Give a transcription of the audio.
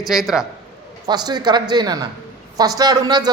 Chaitra, first ఇది correct చేయి నాన్న. ఫస్ట్ ఆడున్న.